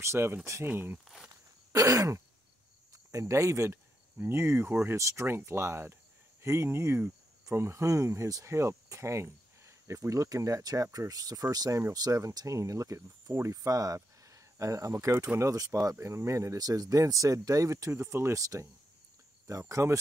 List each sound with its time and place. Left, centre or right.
0.0 s speech: right
1.3 s throat clearing: right
2.9 s speech: right
17.9 s speech: right
19.7 s speech: right